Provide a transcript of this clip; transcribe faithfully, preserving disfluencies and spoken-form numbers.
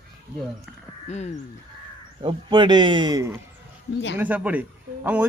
ம். எப்படி? என்ன எப்படி? ஆமா.